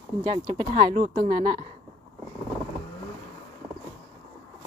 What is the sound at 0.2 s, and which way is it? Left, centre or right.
A woman's voice, centre.